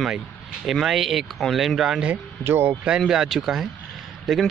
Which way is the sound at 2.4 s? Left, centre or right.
Right.